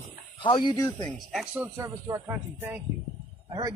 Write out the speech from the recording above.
How you do things. Excellent service to our country. Thank you. I heard.